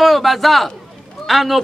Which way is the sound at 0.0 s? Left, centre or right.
Centre.